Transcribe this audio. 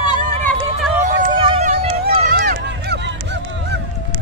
Estamos por llegar a la meta.